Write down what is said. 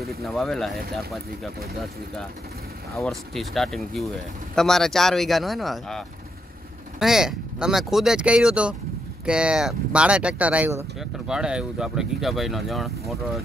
રીતના વાવેલા છે, 4-5 વીઘા, કોઈ 10 વીઘા. આ વર્ષથી સ્ટાર્ટિંગ થયું છે. તમારે 4 વીઘાનું હે ને? હા. હે, તમે ખુદ જ કર્યું હતું કે ભાડે ટ્રેક્ટર આવ્યું હતું? ટ્રેક્ટર ભાડે આવ્યું હતું. આપણે ગીગાભાઈનો જણ મોટો.